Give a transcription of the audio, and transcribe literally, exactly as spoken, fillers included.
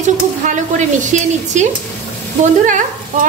খুব ভালো করে মিশিয়ে নিচ্ছি। বন্ধুরা।